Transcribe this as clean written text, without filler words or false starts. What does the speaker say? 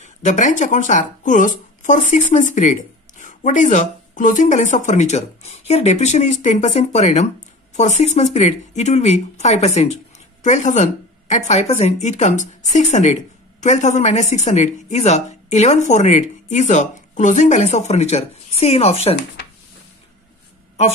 The branch accounts are closed for 6 months period. What is the closing balance of furniture? Here depreciation is 10% per annum. For 6 months period, it will be 5%. 12,000 at 5% it comes 600. 12,000 minus 600 is a 11,400 is a closing balance of furniture. See in option.